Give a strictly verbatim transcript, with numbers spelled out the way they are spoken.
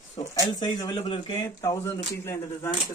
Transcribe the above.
So L size available இருக்கு. Thousand ருபீஸ்ல இந்த designs.